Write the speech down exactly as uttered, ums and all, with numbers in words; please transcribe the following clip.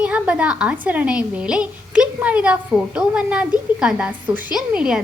ಹಬ್ಬದ ಆಚರಣೆ ವೇಳೆ ಕ್ಲಿಕ್ ಮಾಡಿದ ಫೋಟೋವನ್ನ ದೀಪಿಕಾ ದಾಸ್ ಸೋಷಿಯಲ್ ಮೀಡಿಯಾ.